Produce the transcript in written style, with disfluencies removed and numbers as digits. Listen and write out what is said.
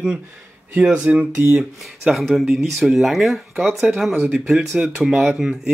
Hier sind die Sachen drin, die nicht so lange Garzeit haben, also die Pilze, Tomaten,